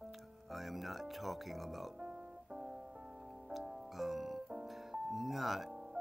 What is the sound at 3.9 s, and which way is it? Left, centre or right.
Music, centre.